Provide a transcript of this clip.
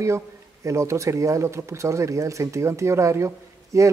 El otro pulsador sería el sentido antihorario y el